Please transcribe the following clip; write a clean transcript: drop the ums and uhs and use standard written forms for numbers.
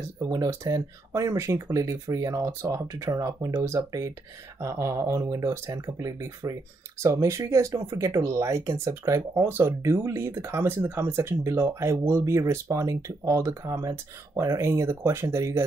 Windows 10 on your machine completely free, and also how to turn off Windows Update on Windows 10 completely free. So make sure you guys don't forget to like and subscribe. Also, do leave the comments in the comment section below. I will be responding to all the comments or any of the questions that you guys